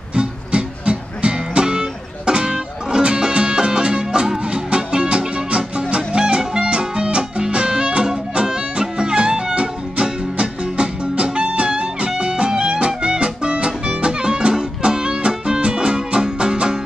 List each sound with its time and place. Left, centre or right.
0.1 s music: right